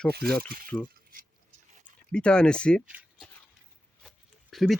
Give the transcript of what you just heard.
Çok güzel tuttu. Bir tanesi şu bir.